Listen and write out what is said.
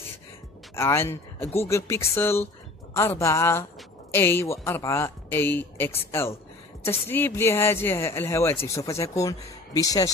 عن جوجل بيكسل 4a و 4a XL. تسريب لهذه الهواتف سوف تكون بشاشة.